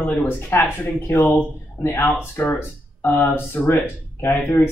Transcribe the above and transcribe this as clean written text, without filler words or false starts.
Leader was captured and killed on the outskirts of Surat. Okay, 3 weeks.